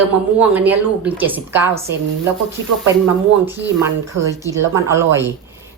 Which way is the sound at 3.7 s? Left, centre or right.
Centre.